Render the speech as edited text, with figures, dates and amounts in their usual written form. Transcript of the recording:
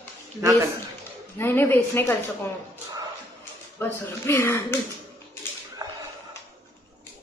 ના. નહીં, વેસ્ટ નહીં કરી શકું હું. 200 રૂપિયા.